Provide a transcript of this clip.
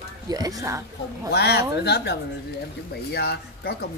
Dễ sợ. Khùng quá, sữa xốp rồi em chuẩn bị có công.